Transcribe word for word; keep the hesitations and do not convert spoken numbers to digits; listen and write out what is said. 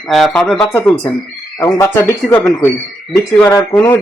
ফার্মে বাচ্চা তুলছেন এবং বাচ্চা বিক্রি করবেন কই? বিক্রি করার কোনো।